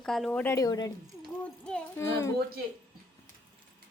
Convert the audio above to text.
ಕಾಲು ಓಡಾಡಿ ಓಡಾಡಿ. ಬೋಚೆ.